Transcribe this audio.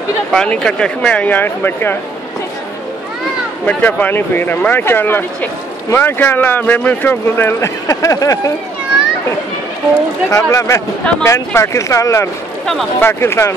पानी का चश्मे है यहाँ, एक बच्चा पानी पी रहा है। माशाअल्लाह माशाअल्लाह, baby çok güzel. Abla ben Pakistanlar. Tamam. Pakistan.